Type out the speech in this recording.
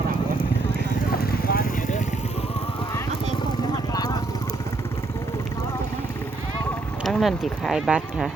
ทางนั้นที่ขายบัตรค่ะ